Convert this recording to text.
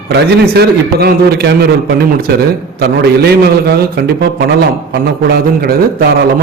Rajini sir இப்பதான் வந்து ஒரு கேமியோ ரோல் பண்ணி முடிச்சாரு. தன்னோட இளைய மகளுக்காக கண்டிப்பா பண்ணலாம், பண்ணக்கூடாதுன்னு கிடையாது, தாராளமா.